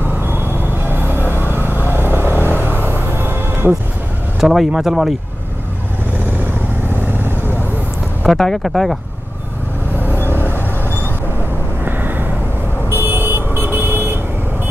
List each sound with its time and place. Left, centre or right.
0.9 s music: right
1.2 s vehicle: left
2.9 s music: right
4.4 s speech: centre
7.1 s vehicle: right
8.3 s speech: centre
11.8 s vehicle: right